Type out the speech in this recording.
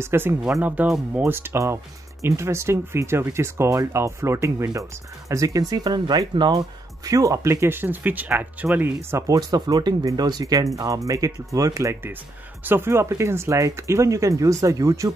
Discussing one of the most interesting feature, which is called floating windows. As you can see friend, right now few applications which actually supports the floating windows, you can make it work like this. So few applications like even you can use the YouTube.